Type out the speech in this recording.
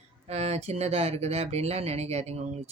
சின்னதாக இருக்குது அப்படின்லாம் நினைக்காதீங்க. உங்களுக்கு.